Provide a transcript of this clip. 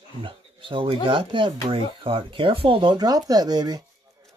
So we got that break card. Careful, don't drop that, baby.